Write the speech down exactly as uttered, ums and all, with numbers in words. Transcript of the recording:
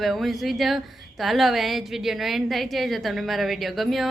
હવે હું સુઈ જાઉં. તો હાલો, હવે અહીંયા જ વિડીયોનો એન્ડ થાય છે. જો તમને મારો વિડીયો ગમ્યો.